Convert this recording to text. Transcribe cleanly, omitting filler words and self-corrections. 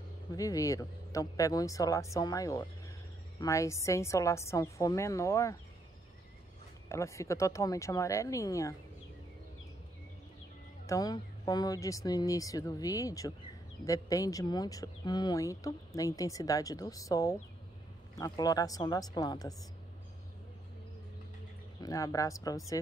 viveiro. Então pega uma insolação maior. Mas se a insolação for menor, ela fica totalmente amarelinha. Então, como eu disse no início do vídeo, depende muito, muito da intensidade do sol na coloração das plantas. Um abraço para vocês.